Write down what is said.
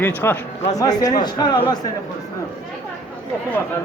Çıkar. Maskeni çıkar, Allah seni korusun. Oku bakalım.